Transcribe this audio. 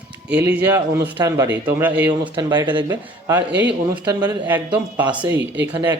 Eliza অনুষ্ঠান বাড়ি। তোমরা এই অনুষ্ঠান বাড়িটা দেখবে। আর এই অনুষ্ঠান বাড়ির একদম পাশেই এখানে।